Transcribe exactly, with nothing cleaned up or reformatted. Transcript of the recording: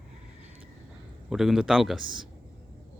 ওটা কিন্তু তাল গাছ।